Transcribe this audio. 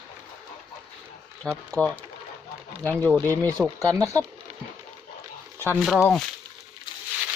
ครับก็ ยังอยู่ดีมีสุขกันนะครับ ชันรอง